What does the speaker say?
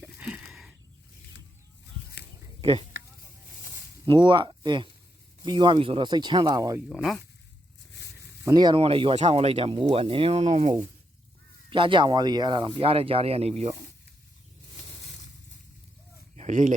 ကဲမိုးကအဲပြီးသွားပြီဆိုတော့စိတ်ချမ်းသာသွားပြီပေါ့နော်မနေ့ကတော့လည်းရွာချသွားလိုက်တယ်မိုးကနည်းနည်းတော့မဟုတ်ပြားကြသွားသေးရဲ့။အဲ့ဒါတော့ပြားတဲ့ကြားတွေကနေပြီးတော့ရိတ်လိုက်။